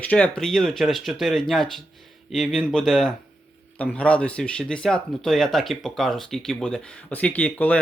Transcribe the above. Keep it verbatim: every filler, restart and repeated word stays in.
Якщо я приїду через чотири дня і він буде там градусів шістдесят, ну то я так і покажу, скільки буде. Оскільки коли